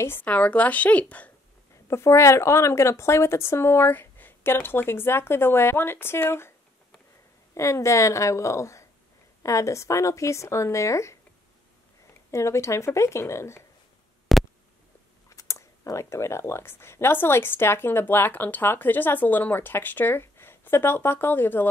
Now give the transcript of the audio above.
Nice hourglass shape. Before I add it on, I'm going to play with it some more, get it to look exactly the way I want it to, and then I will add this final piece on there, and it'll be time for baking then. I like the way that looks. And I also like stacking the black on top because it just adds a little more texture to the belt buckle. It gives a little